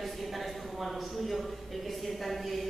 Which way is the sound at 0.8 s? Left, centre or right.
Centre.